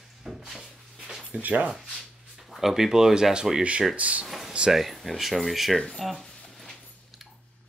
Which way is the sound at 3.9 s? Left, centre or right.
Right.